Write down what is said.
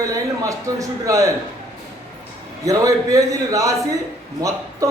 లైన్లు must and should రాయాలి. 20 పేజీలు రాసి మొత్తం.